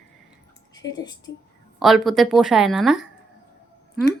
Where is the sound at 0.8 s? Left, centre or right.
Centre.